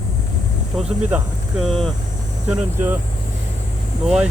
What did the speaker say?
좋습니다. 저는 노화.